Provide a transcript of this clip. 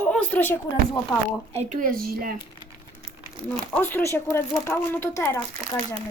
Ostro się akurat złapało. Ej, tu jest źle. No, ostro się akurat złapało, no to teraz pokażemy.